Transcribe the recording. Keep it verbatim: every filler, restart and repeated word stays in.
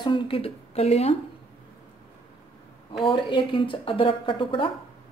लहसुन की कलियां और एक इंच अदरक का टुकड़ा।